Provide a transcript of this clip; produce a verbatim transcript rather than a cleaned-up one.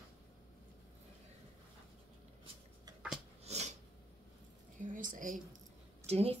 Here is a Dooney.